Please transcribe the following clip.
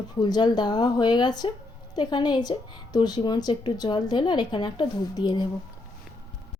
ফুল জল দেওয়া হয়ে গেছে। তো এখানে এই যে তুলসী মঞ্চে একটু জল ঢেলে আর এখানে একটা ধূপ দিয়ে দেবো।